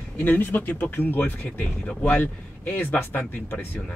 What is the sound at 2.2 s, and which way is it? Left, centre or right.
Speech, left.